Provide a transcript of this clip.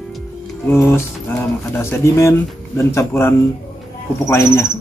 Terus ada sedimen dan campuran pupuk lainnya.